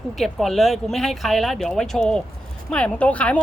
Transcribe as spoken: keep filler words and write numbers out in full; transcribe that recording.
กูเก็บก่อนเลย กูไม่ให้ใครแล้ว เดี๋ยวเอาไว้โชว์ ไม่บางตัวขายหมด